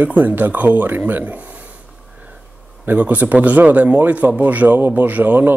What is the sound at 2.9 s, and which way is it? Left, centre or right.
A man's voice, right.